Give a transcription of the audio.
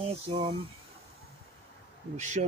Awesome. We'll show.